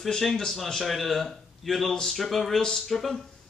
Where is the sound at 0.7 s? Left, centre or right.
Centre.